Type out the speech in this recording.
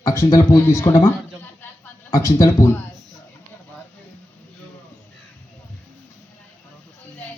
అక్షింతల పూలు తీసుకోండమ్మా, అక్షింతల పూలు.